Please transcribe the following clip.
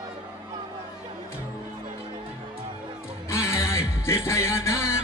Alright, this I.